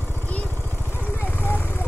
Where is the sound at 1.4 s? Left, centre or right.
Left.